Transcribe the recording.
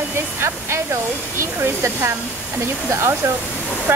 This up arrow increase the time, and you could also.